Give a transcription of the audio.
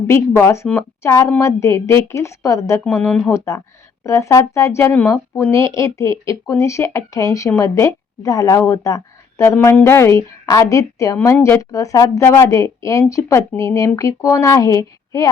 Big boss 4मध्ये देखील स्पर्धक म्हणून होता. प्रसादचा जन्म पुणे येथे 1988मध्ये झाला होता. तर मंडळी, आदित्य म्हणजेच प्रसाद जवादे यांची पत्नी नेमकी कोण आहे हे.